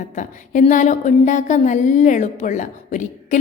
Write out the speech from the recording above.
എന്നാലോ ഉണ്ടാക്കാൻ നല്ല എളുപ്പമുള്ള, ഒരിക്കലും.